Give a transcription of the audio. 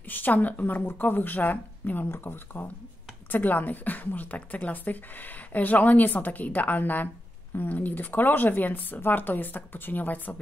ścian marmurkowych, że nie marmurkowych, tylko ceglanych, może tak, ceglastych, że one nie są takie idealne nigdy w kolorze, więc warto jest tak pocieniować sobie.